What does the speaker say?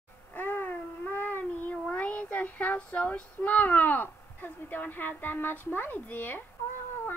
Oh, Mommy, why is our house so small? Because we don't have that much money, dear. Oh,